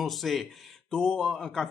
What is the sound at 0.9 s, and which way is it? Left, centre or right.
Speech, centre.